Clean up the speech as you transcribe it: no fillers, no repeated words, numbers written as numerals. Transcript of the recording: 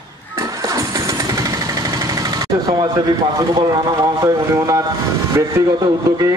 সমাজসেবী পাঁচুগোপাল রানা মহাশয়, উনি ওনার ব্যক্তিগত উদ্যোগে।